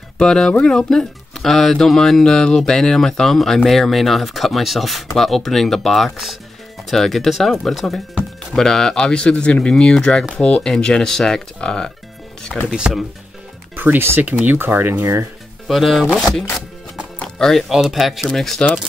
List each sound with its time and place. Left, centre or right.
0.2 s speech: centre
12.5 s speech: centre
13.9 s speech: right
14.2 s speech: right
15.7 s speech: centre
17.4 s speech: centre
17.6 s speech: centre